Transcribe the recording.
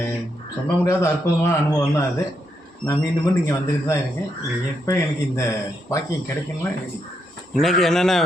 சொல்ல முடியாத அற்புதமான அனுபவம் தான் அது. நான் மீண்டும் மீண்டும் இங்கே வந்துக்கிட்டு தான் இருக்கேன். எப்போ எனக்கு இந்த பாக்கியம் கிடைக்கணும்னா எனக்கு. இன்றைக்கி என்னென்ன?